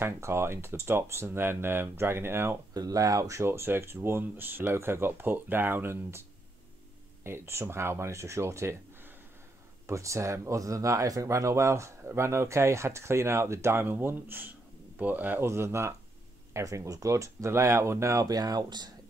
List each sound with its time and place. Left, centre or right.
0.0 s speech: right
2.7 s speech: right
3.4 s speech: right
7.2 s speech: right
15.4 s speech: right